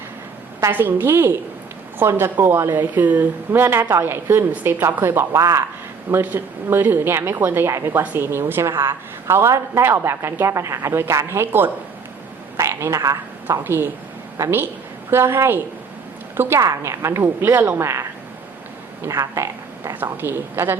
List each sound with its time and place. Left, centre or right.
0.7 s a woman's voice: right
6.1 s a woman's voice: right
12.5 s frog: right
13.0 s a woman's voice: right
13.7 s a woman's voice: right
16.6 s a woman's voice: right
19.0 s a woman's voice: right
19.4 s a sound: right
20.0 s a woman's voice: right